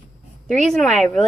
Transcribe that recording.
The reason why I really